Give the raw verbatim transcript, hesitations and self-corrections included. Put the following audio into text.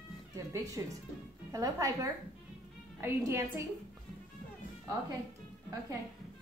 You have big shoes. Hello, Piper. Are you dancing? Okay, okay.